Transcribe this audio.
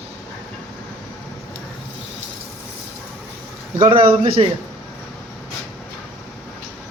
ఇక్కడ వదిలేసేయి.